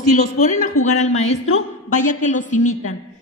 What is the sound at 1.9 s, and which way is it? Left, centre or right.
Speech, left.